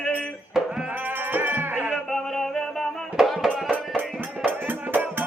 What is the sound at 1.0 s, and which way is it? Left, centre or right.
Music, right.